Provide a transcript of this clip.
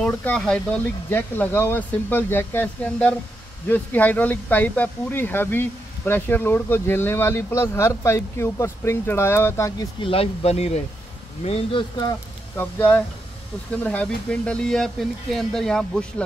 Load का hydraulic Jack लगा हुआ है, सिंपल जैक है। इसके अंदर जो इसकी हाइड्रोलिक पाइप है पूरी heavy pressure load को झेलने वाली, प्लस हर पाइप के ऊपर स्प्रिंग चढ़ाया हुआ है ताकि इसकी लाइफ बनी रहे। मेन जो इसका कब्जा है उसके अंदर हैवी पिन डली है, पिन के अंदर यहाँ बुश।